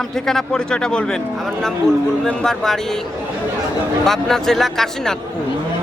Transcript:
ঠিকানা পরিচয়টা বলবেন। আমার নাম বুলবুল মেম্বার, বাড়ি পাবনা জেলা কাশীনাথপুর।